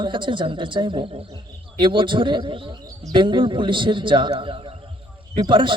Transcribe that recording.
কাছে জানতে চাইবো, এবছরে বেঙ্গল পুলিশের যা প্রিপারেশন।